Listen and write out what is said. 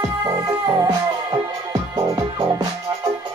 (no speech)